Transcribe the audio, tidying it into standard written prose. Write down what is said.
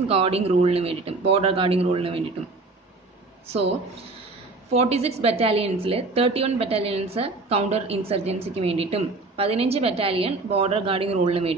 Guarding റോളിന് വേണ്ടിയിട്ടും, border guarding റോളിന് വേണ്ടിയിട്ടും. So 46 ബറ്റാലിയൻസിൽ 31 battalions counter ഇൻസർജൻസിക്ക് വേണ്ടിയിട്ടും 15 battalion border guarding റോളിന് വേണ്ടിയിട്ടും.